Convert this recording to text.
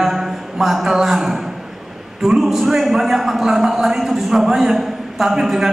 Makelar. Dulu sering banyak makelar-makelar itu di Surabaya, tapi dengan